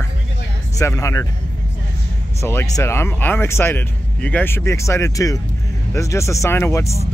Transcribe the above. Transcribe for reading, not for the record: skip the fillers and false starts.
700. So like I said, I'm excited. You guys should be excited too. This is just a sign of what's